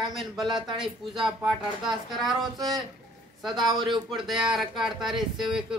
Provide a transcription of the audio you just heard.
गामेन बलाताणी पूजा पाठ अरदास करारो छे। सदा ओरे ऊपर दया रकाड, तारे सेवकेर